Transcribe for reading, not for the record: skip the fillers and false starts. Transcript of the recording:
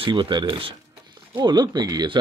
See what that is. Oh, look, Miggy, it's